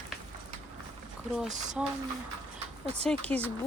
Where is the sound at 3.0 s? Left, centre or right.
Centre.